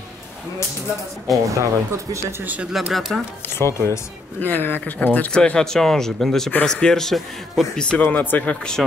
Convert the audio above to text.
O, dawaj. Podpiszecie się dla brata? Co to jest? Nie wiem, jakaś karteczka. O, cecha ciąży. Będę się po raz pierwszy podpisywał na cechach.